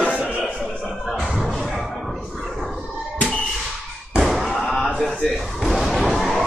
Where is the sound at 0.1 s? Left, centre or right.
Right.